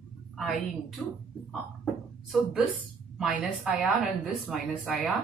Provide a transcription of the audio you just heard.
I into R. So this minus IR and this minus IR.